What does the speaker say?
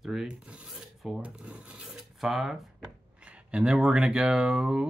3, 4, 5. And then we're gonna go